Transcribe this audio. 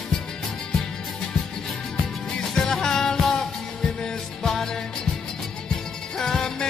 He said, I lock you in this body. I